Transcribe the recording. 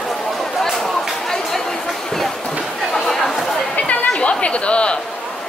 일단 난 요 앞에거든.